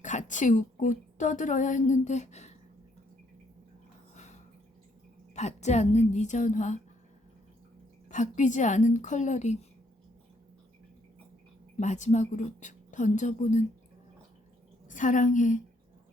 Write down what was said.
같이 웃고 떠들어야 했는데 받지 않는 이 전화, 바뀌지 않은 컬러링, 마지막으로 툭 던져보는 사랑해.